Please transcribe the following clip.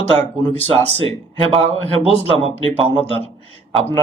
কোনো কিছু আছে? হ্যাঁ বা হ্যাঁ, বুঝলাম আপনি পাওনাদার, আপনার।